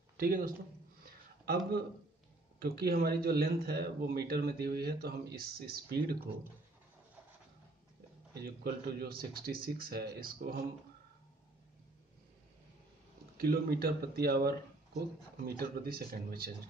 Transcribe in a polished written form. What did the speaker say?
ठीक है दोस्तों, अब क्योंकि हमारी जो लेंथ है वो मीटर में दी हुई है, तो हम इस स्पीड को is equal to जो 66 है, इसको हम किलोमीटर प्रति आवर को मीटर प्रति सेकंड में चेंज।